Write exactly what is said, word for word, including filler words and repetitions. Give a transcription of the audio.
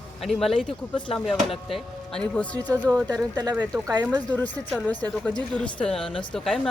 आणि मला इथे खूपच लांब यावं लागतं आहे आणि भोसरीचा जो तरण तलाव आहे तो कायमच दुरुस्तीत चालू असते, तो कधीच दुरुस्त नसतो, कायम.